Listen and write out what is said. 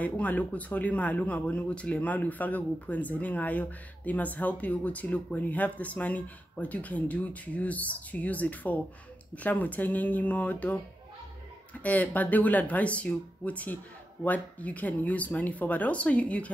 Ungalokhu uthola imali ungaboni ukuthi le mali uyifake kuphi, wenzeni ngayo. They must help you ukuthi, look, when you have this money, what you can do to use it for. Mhlawumbe uthenge enye imoto, but they will advise you ukuthi what you can use money for, but also you can.